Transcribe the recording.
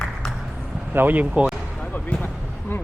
เราก็ยืมโก กดวิ่งมา